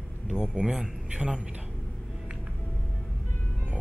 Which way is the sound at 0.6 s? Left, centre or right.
Centre.